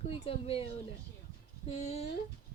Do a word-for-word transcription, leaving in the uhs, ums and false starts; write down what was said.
คุยกับแมวเนี่ย หือ